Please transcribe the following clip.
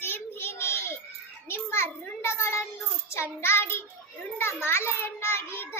ಸಿಂಹಿಣಿ. ನಿಮ್ಮ ರುಂಡಗಳನ್ನು ಚಂಡಾಡಿ ರುಂಡಮಾಲೆಯನ್ನಾಗಿ.